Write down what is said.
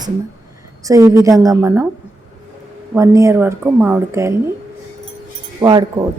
So ఈ విధంగా మనం 1 ఇయర్ వరకు మామిడికాయల్ని వాడుకోవచ్చు.